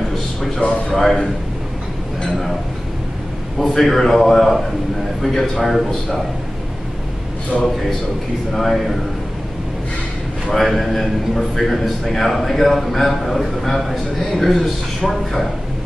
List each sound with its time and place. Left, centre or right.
0.8 s a man's voice: centre
3.5 s a man's voice: centre
7.5 s a man's voice: left
8.5 s a man's voice: centre
10.5 s a man's voice: centre